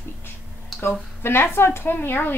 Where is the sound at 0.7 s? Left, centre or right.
Left.